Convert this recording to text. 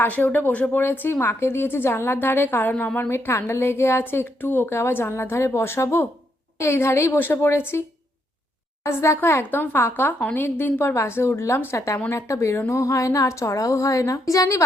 বাসে উঠে বসে পড়েছি, মাকে দিয়েছি জানলার ধারে, কারণ আমার মেয়ের ঠান্ডা লেগে আছে একটু, ওকে আবার জানলার ধারে বসাবো, এই ধারেই বসে পড়েছি। বাস দেখো একদম ফাঁকা, অনেক দিন পর বাসে উঠলাম, তেমন একটা বেরোনো হয় না আর চড়াও হয় না। জানি।